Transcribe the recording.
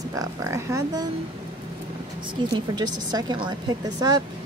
About where I had them. Excuse me for just a second while I pick this up.